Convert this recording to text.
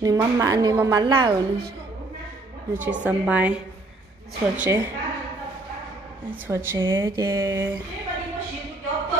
Nws maj mam lao, nws tsis xav npais. Txhuam tsev, txhuam tsev ces.